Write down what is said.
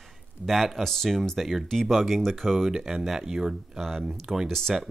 That assumes that you're debugging the code and that you're going to set